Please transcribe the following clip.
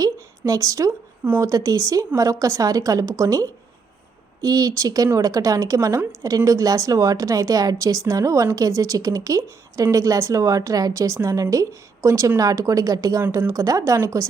Next మూత తీసి మరొక్కసారి కలుపుకొని ఈ చికెన్ ఉడకటానికి మనం 2 గ్లాసుల వాటర్ని అయితే యాడ్ చేస్తున్నాను. 1 కేజీ చికెన్కి 2 గ్లాసుల వాటర్ యాడ్ చేస్తున్నానండి. కొంచెం నాటుకోడి గట్టిగా ఉంటుంది కదా, దానికోసం.